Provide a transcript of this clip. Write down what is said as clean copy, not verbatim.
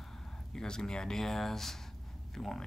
You guys give me ideas. If you want me.